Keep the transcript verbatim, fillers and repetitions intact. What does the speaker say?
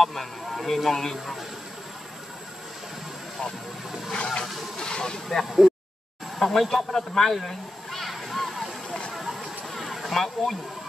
អបមកងាយងងាយអបអបផ្ទះអត់មិនជាប់ដល់ត្មៅហ្នឹងមកអ៊ូញ។